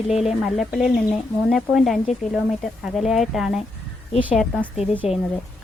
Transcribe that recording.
ജില്ലയിലെ മല്ലപ്പള്ളിയിൽ നിന്ന് 3.5 കിലോമീറ്റർ അകലെയായിട്ടാണ് ഈ ക്ഷേത്രം സ്ഥിതി ചെയ്യുന്നത്.